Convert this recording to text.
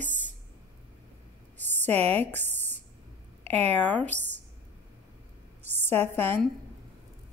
6 8 7.